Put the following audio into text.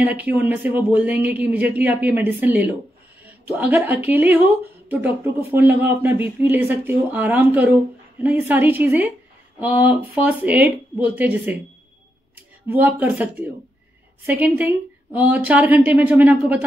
रखी हो उनमें से वो बोल देंगे कि इमीडिएटली आप ये मेडिसिन ले लो। तो अगर अकेले हो तो डॉक्टर को फ़ोन लगाओ, अपना बीपी ले सकते हो, आराम करो, है ना। ये सारी चीज़ें फर्स्ट एड बोलते हैं जिसे, वो आप कर सकते हो। सेकेंड थिंग, 4 घंटे में जो मैंने आपको बताया।